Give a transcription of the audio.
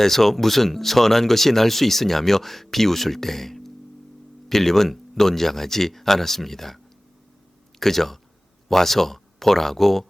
에서 무슨 선한 것이 날 수 있으냐며 비웃을 때 빌립은 논쟁하지 않았습니다. 그저 와서 보라고.